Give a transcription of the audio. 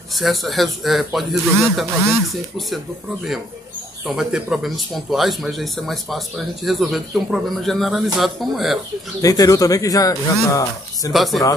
Pode resolver até 95% do problema. Então vai ter problemas pontuais, mas isso é mais fácil para a gente resolver do que um problema generalizado como era. Tem interior também que já está sendo perfurado.